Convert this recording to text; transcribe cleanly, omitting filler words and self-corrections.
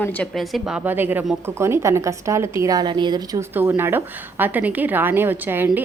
అని చెప్పేసి బాబా దగ్గర మొక్కుకొని తన కష్టాలు తీరాలని ఎదురు చూస్తూ ఉన్నాడో అతనికి రానే వచ్చాయండి.